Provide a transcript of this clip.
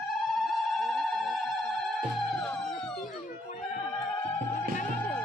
3 দিন পরে না।